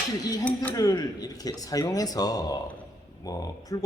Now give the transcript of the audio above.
사실 이 핸들을 이렇게 사용해서 뭐 풀고.